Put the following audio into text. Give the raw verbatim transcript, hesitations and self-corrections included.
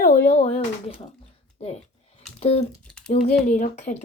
어려워요, 여기서. 네. 그 여기를 이렇게.